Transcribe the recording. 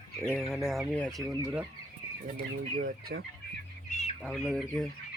এখানে আমি আছি বন্ধুরা, এখানে মুরগি বাচ্চা আপনাদেরকে।